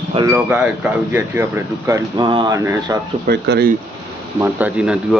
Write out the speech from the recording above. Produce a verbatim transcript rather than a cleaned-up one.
Hello ગાય, આવી ગયા છીએ આપણે દુકાનમાં અને સાફ સફાઈ કરી, માતાજીના દીવા.